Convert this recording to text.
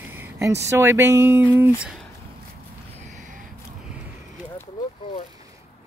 And soybeans. You have to look for it.